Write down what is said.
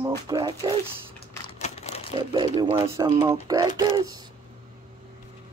More crackers? That baby wants some more crackers?